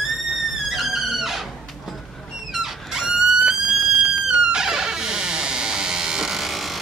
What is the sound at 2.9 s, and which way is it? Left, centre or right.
Music, centre.